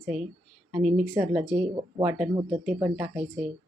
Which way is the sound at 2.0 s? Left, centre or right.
Centre.